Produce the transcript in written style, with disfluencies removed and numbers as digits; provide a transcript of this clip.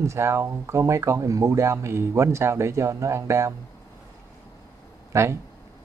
Sao, có mấy con immune dam thì quánh sao để cho nó ăn dam. Đấy.